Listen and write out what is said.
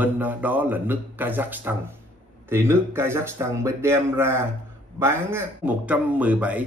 Minh đó là nước Kazakhstan. Thì nước Kazakhstan mới đem ra bán 117.